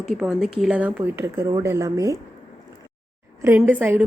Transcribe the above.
இப்போ வந்து கீழே தான் போயிட்டுருக்கு ரோடு எல்லாமே. ரெண்டு சைடும்.